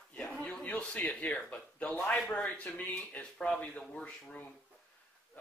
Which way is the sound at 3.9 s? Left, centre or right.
Centre.